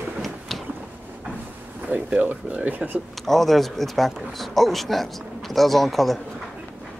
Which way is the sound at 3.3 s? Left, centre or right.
Centre.